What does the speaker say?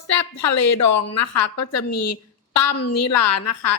แซ่บทะเลดองนะคะ ก็จะมีตั้มนิลานะคะ